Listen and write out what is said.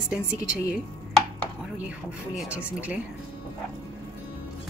Consistency की चाहिए और ये होपफुली अच्छे से निकले।